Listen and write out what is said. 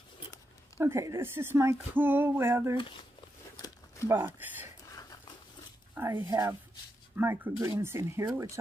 Okay, this is my cool weather box. I have microgreens in here, which